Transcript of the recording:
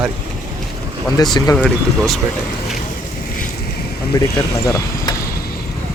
ಒಂದೇ ಸಿಂಗಲ್ ಗಾಡಿ ಇತ್ತು ಹೊಸಪೇಟೆ, ಅಂಬೇಡ್ಕರ್ ನಗರ.